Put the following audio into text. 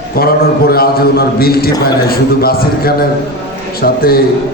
করানোর পরে আজ ওনার বিলটি পায় নাই, শুধু বাসির খানের সাথে।